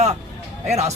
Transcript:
Ayan.